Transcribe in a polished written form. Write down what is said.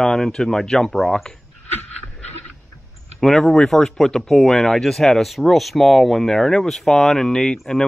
Down into my Jumprock. Whenever we first put the pool in, I just had a real small one there, and it was fun and neat. And then